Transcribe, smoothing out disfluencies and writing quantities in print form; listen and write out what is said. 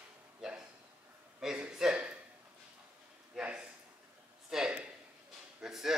Yes. Maisley, sit. Yes. Stay. Good sit.